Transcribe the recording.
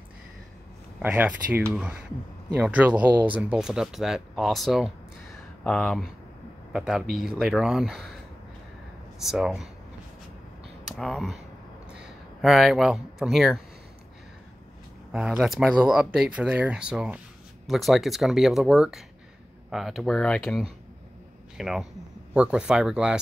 I have to, you know, drill the holes and bolt it up to that also. But that'll be later on. So, all right, well, from here, that's my little update for there. So looks like it's going to be able to work to where I can, you know, work with fiberglass.